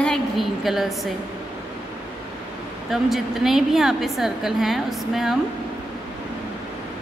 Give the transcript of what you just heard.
है green colour से। तो हम जितने भी यहाँ पे सर्कल हैं उसमें हम।